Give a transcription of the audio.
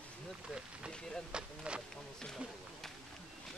Znut tifirant n Nnad.